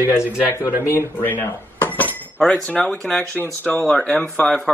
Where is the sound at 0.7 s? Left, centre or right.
Right.